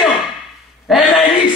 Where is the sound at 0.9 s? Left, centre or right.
Centre.